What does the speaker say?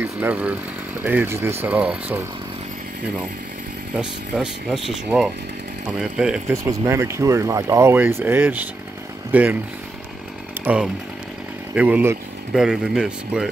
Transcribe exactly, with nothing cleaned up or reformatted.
Never edged this at all. So, you know, that's that's that's just raw. I mean, if they, if this was manicured and like always edged, then um, it would look better than this. But.